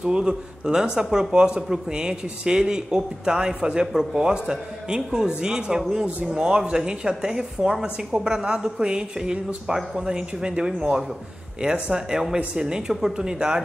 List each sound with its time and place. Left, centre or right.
0.0 s a man's voice: centre